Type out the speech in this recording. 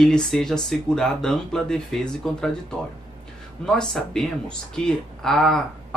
Lhe seja assegurada ampla defesa e contraditório. Nós sabemos que a